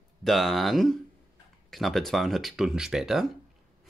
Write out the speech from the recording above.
Dann, knappe 200 Stunden später.